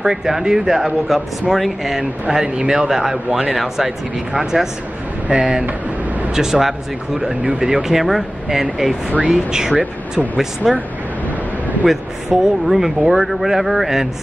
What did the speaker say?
Break down to you that I woke up this morning and I had an email that I won an OutsideTV contest, and just so happens to include a new video camera and a free trip to Whistler with full room and board or whatever and